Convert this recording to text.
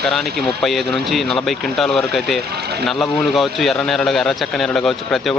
ఎకరానికి 35 నుంచి 40 క్వింటాల వరకు అయితే నల్ల భూములు కావచ్చు, ఎర్ర నేలలు, ఎర్ర చెక్క నేలలు కావచ్చు, ప్రతి ఒక్కటి.